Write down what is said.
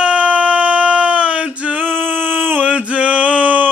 Do.